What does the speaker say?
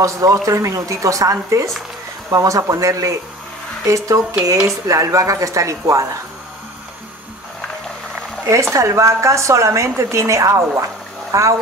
Unos 2-3 minutitos antes vamos a ponerle esto que es la albahaca que está licuada. Esta albahaca solamente tiene agua.